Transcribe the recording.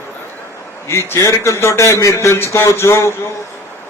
ఈ చేరికలతోటే మీరు తెలుసుకోవచ్చు.